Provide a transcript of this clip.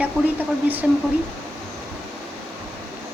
করি, তারপর বিশ্রাম করি।